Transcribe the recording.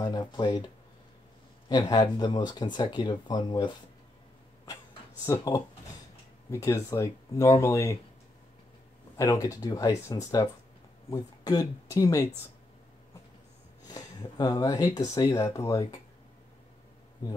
I've played and had the most consecutive fun with. So, because like normally I don't get to do heists and stuff with good teammates. I hate to say that, but like,